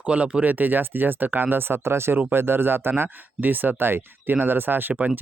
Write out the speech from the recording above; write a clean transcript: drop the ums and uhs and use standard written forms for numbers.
कोल्हापूर येथे जास्तीत जास्त कांदा 1700 रुपये दर जाताना दिसत आहे. 3685.